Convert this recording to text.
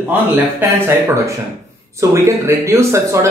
On left hand side production. So we can reduce such sort of